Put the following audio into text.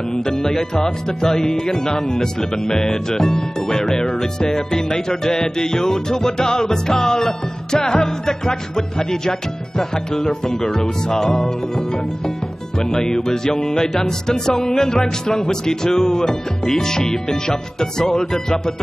And then I thought that I an honest living made, where'er I'd stay, be night or day, you two would always call to have the crack with Paddy Jack, the hackler from Grouse Hall. When I was young I danced and sung and drank strong whiskey too. Each sheep in shop that sold a drop of the